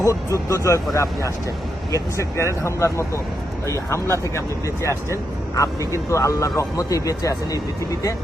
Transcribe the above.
বহুত যুদ্ধ জয় করে আপনি আসছেন। 21শে গ্রেনেড হামলার মতো ওই হামলা থেকে আপনি বেঁচে আসছেন। আপনি কিন্তু আল্লাহর রহমতেই বেঁচে আছেন এই পৃথিবীতে।